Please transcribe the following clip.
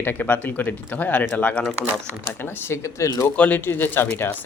এটাকে বাতিল করে দিতে হয়, আর এটা লাগানোর কোনো অপশন থাকে না। সেক্ষেত্রে লো কোয়ালিটির যে চাবিটা আছে।